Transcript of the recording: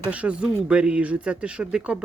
Та що зуби ріжуться, ти що дико.